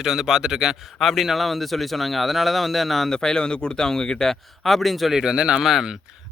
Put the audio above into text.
வந்து பார்த்துட்ருக்கேன் அப்படின்னலாம் வந்து சொல்லி சொன்னாங்க. அதனால தான் வந்து நான் அந்த ஃபைலை வந்து கொடுத்தேன் அவங்கக்கிட்ட அப்படின்னு சொல்லிட்டு வந்து நம்ம.